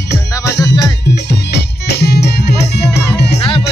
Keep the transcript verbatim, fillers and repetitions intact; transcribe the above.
झेंडा बाजूस काय? काय?